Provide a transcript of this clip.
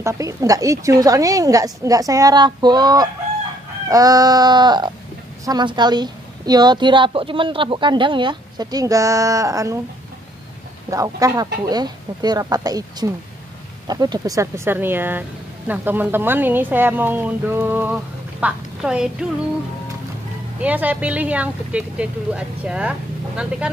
Tapi nggak hijau, soalnya nggak saya rabuk sama sekali. Ya dirabuk, cuman rabuk kandang ya. Jadi nggak oke rabuk jadi rapata hijau. Tapi udah besar-besar nih ya. Nah teman-teman, ini saya mau ngunduh pakcoy dulu. Ya saya pilih yang gede-gede dulu aja. Nanti kan.